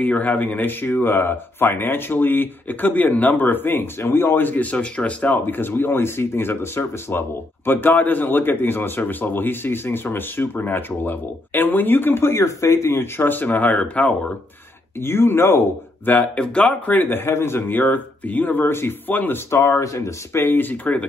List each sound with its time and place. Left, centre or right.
0.0 s speech: left
15.0 s speech: left
16.1 s speech: centre
19.8 s speech: left